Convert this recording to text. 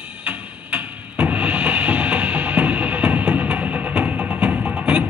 (no speech)